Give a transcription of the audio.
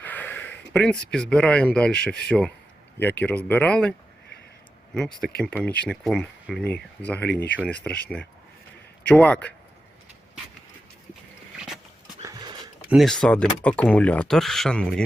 В принципі, збираємо далі все, як і розбирали. Ну, з таким помічником мені взагалі нічого не страшне. Чувак! Не садимо акумулятор, шануємо.